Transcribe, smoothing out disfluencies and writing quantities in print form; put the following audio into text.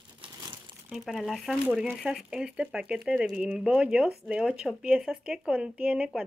Y para las hamburguesas, este paquete de bimbollos de 8 piezas que contiene